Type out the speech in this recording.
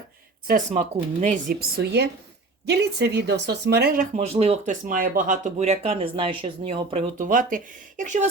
Це смаку не зіпсує. Діліться відео в соцмережах, можливо, хтось має багато буряка, не знає, що з нього приготувати. Якщо у вас